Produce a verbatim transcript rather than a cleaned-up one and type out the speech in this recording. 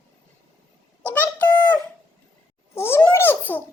এবার তো এ মরেছে।